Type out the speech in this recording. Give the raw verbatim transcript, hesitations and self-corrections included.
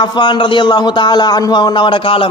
அஃபான் ரலியல்லாஹு தஆலா அன்ஹு அவனோட காலம்.